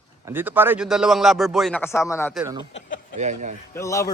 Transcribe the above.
Andito pa rin yung dalawang lover boy na kasama natin, ano? Ayan, yan. The lover.